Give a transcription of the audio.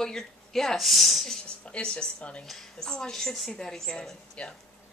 Yes. It's just funny. Oh, I should see that again. Silly. Yeah.